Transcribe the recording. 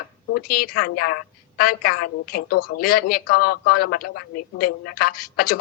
ผู้ที่ทานยาต้านการแข็งตัวของเลือดเนี่ยก็ระมัดระวังนิดนึงนะคะปัจจุบัน